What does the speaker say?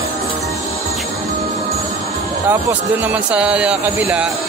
Tapos doon naman sa kabila,